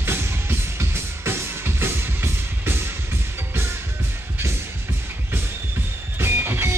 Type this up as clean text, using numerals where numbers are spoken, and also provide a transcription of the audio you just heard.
(no speech)